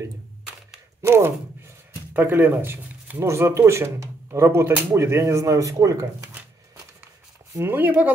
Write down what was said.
Но так или иначе, нож заточен, работать будет, я не знаю сколько. Но мне пока.